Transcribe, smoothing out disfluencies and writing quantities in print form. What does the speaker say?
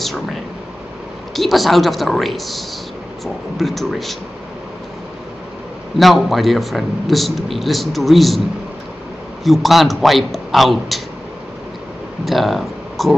Remain. Keep us out of the race for obliteration. Now, my dear friend, listen to me, listen to reason. You can't wipe out the